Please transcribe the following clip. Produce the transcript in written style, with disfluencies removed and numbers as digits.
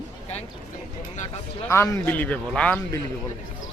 Unbelievable, unbelievable.